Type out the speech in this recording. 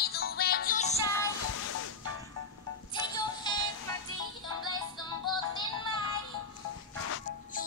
The way you shine. Take your hand, my dear, and place them both in mine.